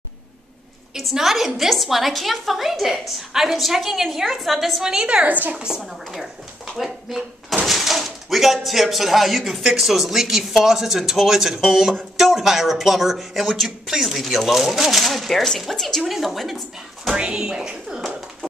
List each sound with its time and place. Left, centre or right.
0.9 s speech: centre
4.8 s a woman's voice: centre
6.8 s a woman's voice: centre
16.1 s speech: centre
17.1 s speech: centre